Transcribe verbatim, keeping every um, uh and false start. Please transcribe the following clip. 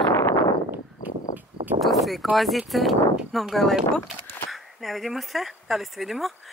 Tu su i kozice, mnogo je lepo. Ne vidimo se, da li se vidimo?